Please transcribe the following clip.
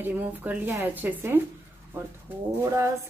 Remove कर लिया है अच्छे से, और थोड़ा सा।